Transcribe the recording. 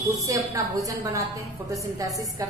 खुद से अपना भोजन बनाते हैं, फोटोसिंथेसिस करते।